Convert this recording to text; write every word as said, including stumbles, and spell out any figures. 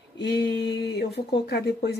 E eu vou colocar depois.